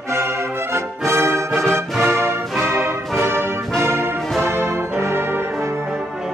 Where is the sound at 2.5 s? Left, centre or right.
Centre.